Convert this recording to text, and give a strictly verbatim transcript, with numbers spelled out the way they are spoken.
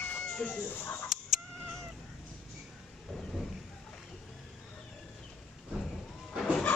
确实。